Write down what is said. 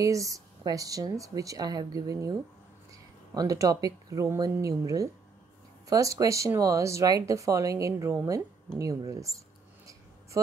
Questions which I have given you on the topic Roman numeral. First question was, write the following in Roman numerals.